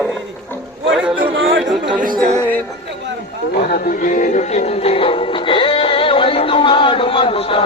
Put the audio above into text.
ಒಳಿತು ಮಾಡು ತಂದೆ, ಬರದು ಏನು ತಿಂದೆ? ಏ ಒಳಿತು ಮಾಡು ಮನುಷ್ಯ.